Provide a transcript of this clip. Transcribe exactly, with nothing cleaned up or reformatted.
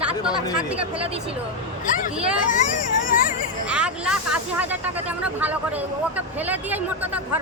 চারতলা ছাদ থেকে ফেলে দিয়েছিল, দিয়ে এক লাখ আশি হাজার টাকা দিয়ে আমরা ভালো করে ওকে ফেলে দিয়ে মোট কথা ঘর।